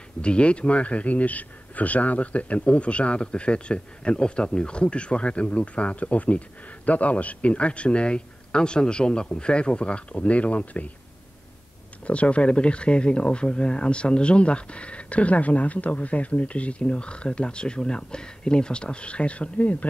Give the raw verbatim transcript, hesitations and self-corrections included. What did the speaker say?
Dieetmargarines, verzadigde en onverzadigde vetten en of dat nu goed is voor hart- en bloedvaten of niet. Dat alles in Artsenij, aanstaande zondag om vijf over acht op Nederland twee. Tot zover de berichtgeving over uh, aanstaande zondag. Terug naar vanavond. Over vijf minuten ziet u nog het laatste journaal. Ik neem vast afscheid van u.